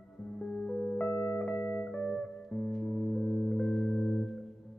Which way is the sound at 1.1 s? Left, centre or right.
Left.